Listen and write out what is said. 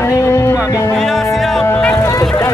Iya, siap.